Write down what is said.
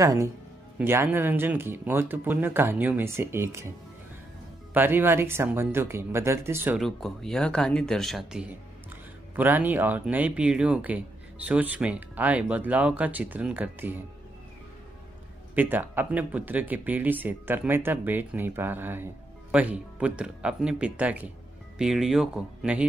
कहानी ज्ञानरंजन की महत्वपूर्ण कहानियों में से एक है। पारिवारिक संबंधों के बदलते स्वरूप को यह कहानी दर्शाती है। पुरानी और नई पीढ़ियों के सोच में आए बदलाव का चित्रण करती है। पिता अपने पुत्र के पीढ़ी से तन्मयता बैठ नहीं पा रहा है, वही पुत्र अपने पिता के पीढ़ियों को नहीं।